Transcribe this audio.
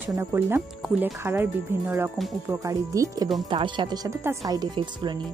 আলোচনা করলাম কুলেখাড়ার বিভিন্ন রকম উপকারী দিক এবং তার সাথে সাথে তার সাইড এফেক্টসগুলো নিয়ে।